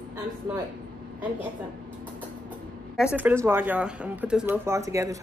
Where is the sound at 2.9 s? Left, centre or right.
Centre.